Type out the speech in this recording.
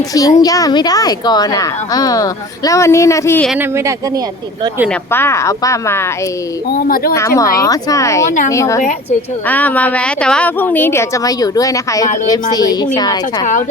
ทิ้งย่าไม่ได้ก่อนอ่ะ เออ แล้ววันนี้นะที่อันนั้นไม่ได้ก็เนี่ยติดรถอยู่เนี่ยป้าเอาป้ามาไอ อ๋อมาด้วย หาหมอ ใช่ไหม ใช่ อ๋อนาง นี่เขา มาแวะเฉยๆ มาแวะ แต่ว่าพรุ่งนี้เดี๋ยวจะมาอยู่ด้วยนะคะ มาเลยมาเลย FC พรุ่งนี้มา ใช่ใช่ เช้าๆ